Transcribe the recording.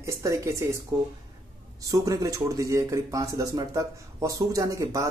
इस तरीके से इसको सूखने के लिए छोड़ दीजिए करीब 5 से 10 मिनट तक। और सूख जाने के बाद।